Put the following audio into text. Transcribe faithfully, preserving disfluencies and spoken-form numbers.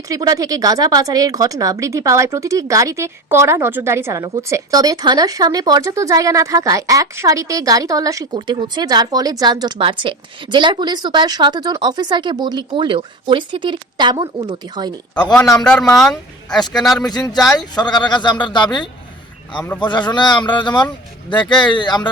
ত্রিপুরা থেকে গাঁজা পাচারের ঘটনা বৃদ্ধি পাওয়ায় প্রতিটি গাড়িতে কড়া নজরদারি চালানো হচ্ছে। তবে থানার সামনে পর্যাপ্ত জায়গা না থাকায় এক সারিতে গাড়ি তল্লাশি করতে হচ্ছে, যার ফলে যানজট বাড়ছে। জেলার পুলিশ সুপার সাতজন অফিসারকে বদলি করলেও পরিস্থিতির তেমন উন্নতি হয়নি। এখন আমরার মাং স্ক্যানার মেশিন চাই, সরকারের কাছে আমরা দাবি। আমরা প্রশাসনে আমরা যেমন দেখে আমরা।